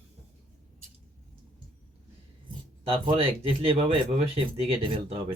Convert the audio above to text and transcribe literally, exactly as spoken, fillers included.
তারপরে এক্স্যাক্টলি এভাবে এভাবে শেপ দিয়ে কেটে ফেলতে হবে।